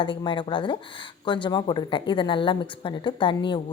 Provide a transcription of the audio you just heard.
அதிகமாகிடக்கூடாதுன்னு கொஞ்சமாக போட்டுக்கிட்டேன். இதை நல்லா மிக்ஸ் பண்ணிவிட்டு தண்ணியை.